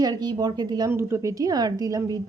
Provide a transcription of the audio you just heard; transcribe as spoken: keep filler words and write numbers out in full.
আর কি বরকে দিলাম দুটো পেটি, আর দিলাম বিট।